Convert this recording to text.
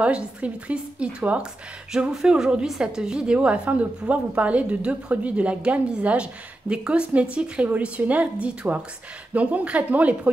Distributrice It Works. Je vous fais aujourd'hui cette vidéo afin de pouvoir vous parler de deux produits de la gamme visage des cosmétiques révolutionnaires d'It Works. Donc concrètement, les produits